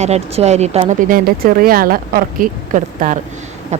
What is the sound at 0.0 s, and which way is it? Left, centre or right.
Speech, right.